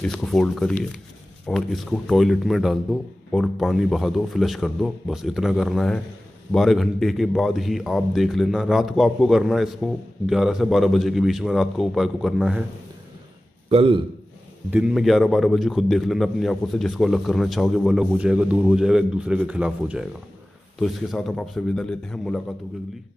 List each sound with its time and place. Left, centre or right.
0.0 s a man's voice: centre
13.7 s a man's voice: right
14.7 s a man's voice: centre